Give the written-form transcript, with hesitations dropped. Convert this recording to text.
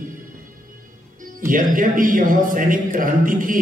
यद्यपि यह सैनिक क्रांति थी।